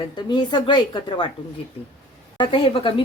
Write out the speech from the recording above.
मी हे सगळं एकत्र वाटून घेते. आता हे बघा, मी.